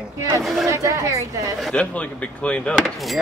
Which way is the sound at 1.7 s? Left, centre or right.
Centre.